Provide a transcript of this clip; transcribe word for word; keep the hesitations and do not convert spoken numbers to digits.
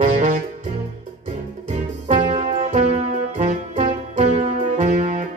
(no speech)